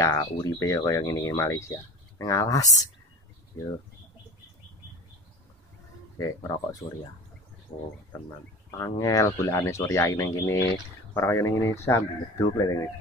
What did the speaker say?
Ya, uripe ya kaya ngene iki Malaysia. Ning alas. Yo. Sik ngerokok Surya. Oh, tenan. Angel golekane Surya ini ning kene. Ora kaya ning Indonesia bleduk lek ngene.